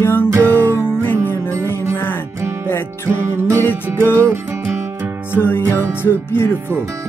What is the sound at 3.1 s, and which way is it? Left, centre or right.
Music, right.